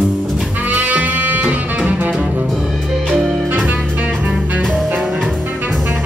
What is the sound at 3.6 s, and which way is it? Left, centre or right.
Music, right.